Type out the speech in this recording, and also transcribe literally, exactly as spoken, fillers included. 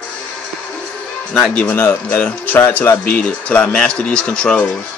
Not giving up. Gotta try it till I beat it, till I master these controls.